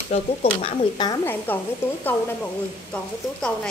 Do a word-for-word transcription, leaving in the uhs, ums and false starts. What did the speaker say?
Rồi cuối cùng mã mười tám là em còn cái túi câu đây mọi người, còn cái túi câu này.